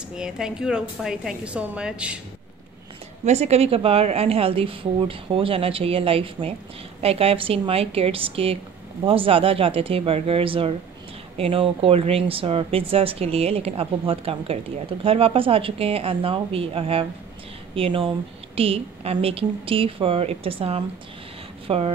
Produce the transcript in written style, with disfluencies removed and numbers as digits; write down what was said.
Thank you Rauf भाई, thank you so much. वैसे कभी कभार अनहेल्दी फूड हो जाना चाहिए लाइफ में। Like I have seen my kids के बहुत ज़्यादा जाते थे बर्गर्स और cold drinks और पिज़्ज़ाज़ के लिए, लेकिन अब वो बहुत कम कर दिया। तो घर वापस आ चुके हैं and now we have tea. I am making tea for Ibtisam, for।